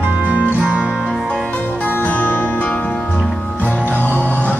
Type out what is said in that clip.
But